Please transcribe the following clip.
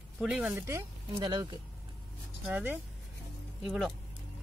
புளி வந்துட்டு இந்த அளவுக்கு, அதாவது இவ்வளோ.